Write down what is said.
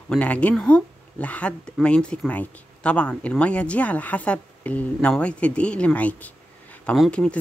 ونعجنهم لحد ما يمسك معاكي. طبعا المية دي على حسب نوعية الدقيق اللي معاكي، فممكن.